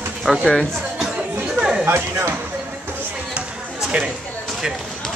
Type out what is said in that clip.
Okay. How'd you know? Just kidding. Just kidding.